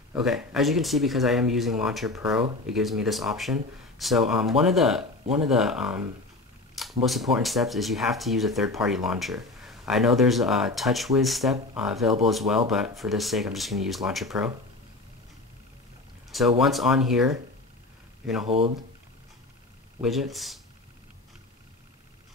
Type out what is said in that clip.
Okay, as you can see, because I am using Launcher Pro, it gives me this option. So one of the most important steps is you have to use a third-party launcher. I know there's a TouchWiz step available as well, but for this sake, I'm just going to use Launcher Pro. So once on here, you're going to hold widgets.